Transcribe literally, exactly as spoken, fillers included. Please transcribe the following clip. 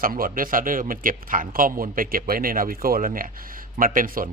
สำรวจด้วย Sounder มันเก็บฐานข้อมูลไปเก็บไว้ใน Navigo แล้วเนี่ย มันเป็นส่วน